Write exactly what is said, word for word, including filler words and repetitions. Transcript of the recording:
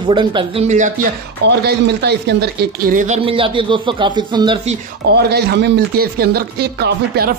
Wooden pencil मिल जाती है। और गाइस मिलता है इसके अंदर एक इरेजर मिल जाती है दोस्तों, काफी सुंदर सी। और गाइस हमें मिलती है इसके अंदर एक काफी प्यारा।